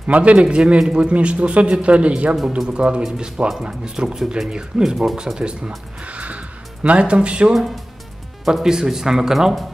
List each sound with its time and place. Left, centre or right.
0.0 s a man's voice: right
7.5 s speech: centre